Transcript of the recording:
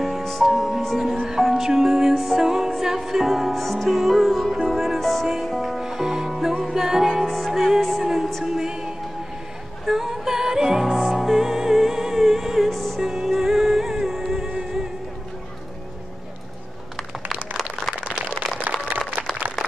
Stories in 100 million songs. I feel stupid when I sing. Nobody's listening to me. Nobody's listening.